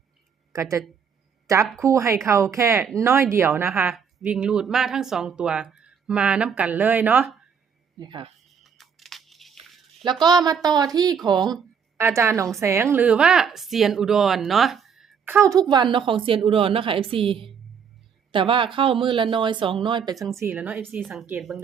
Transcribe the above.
ก็จะ จับคู่ให้เขาแค่น้อยเดียวนะคะ วิ่งลูดมาทั้งสองตัว มานำกันเลยเนาะ นี่ค่ะ แล้วก็มาต่อที่ของอาจารย์หนองแสงหรือว่าเซียนอุดรเนาะเข้าทุกวันเนาะของเซียนอุดรเนาะค่ะ FC แต่ว่าเข้ามือละน้อยสองน้อยไปจังสี่แล้วเนาะ FC สังเกตเบิ่ง